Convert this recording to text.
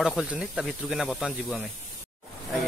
ଖୋଲିଛନ୍ତି, ତା ଭିତରକୁ ଏଇନା ବର୍ତ୍ତମାନ ଯିବୁ ଆମେ। ଆଜ୍ଞା।